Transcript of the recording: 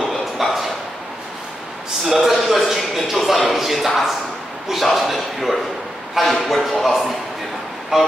个阻挡起来，使得这 USG 里面就算有一些杂质，不小心的 impurity，它也不会跑到 silicon 里面来，它会。